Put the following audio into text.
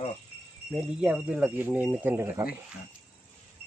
මේ ලීය ඇවිදලා තියෙන්නේ මේ මෙතෙන්ට එනකන්.